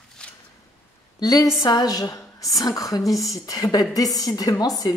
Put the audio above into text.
Les sages synchronicités, bah décidément c'est